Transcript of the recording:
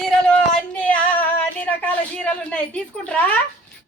చీరలు అన్ని రకాల చీరలు ఉన్నాయి, తీసుకుంటారా?